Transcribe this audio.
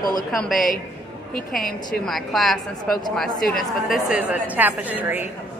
Lukumbe, he came to my class and spoke to my students, but this is a tapestry.